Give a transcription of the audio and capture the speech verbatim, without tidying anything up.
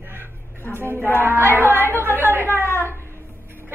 감사합니다. 아이고, 아이고, 감사합니다.